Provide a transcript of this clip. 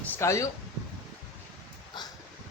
Kayo.